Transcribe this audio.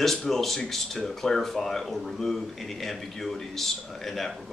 This bill seeks to clarify or remove any ambiguities in that regard.